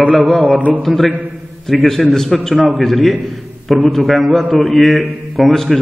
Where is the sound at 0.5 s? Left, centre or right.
Right.